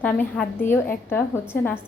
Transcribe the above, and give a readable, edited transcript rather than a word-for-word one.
আমি হাত দিয়েও একটা হচ্ছে নাস্তা।